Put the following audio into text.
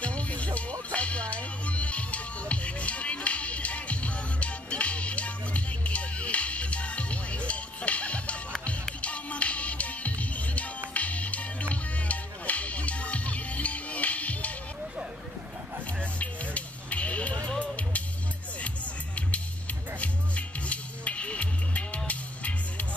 Da hole ich schon Water rein.